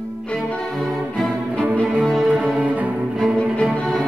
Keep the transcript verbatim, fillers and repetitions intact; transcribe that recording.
(no speech)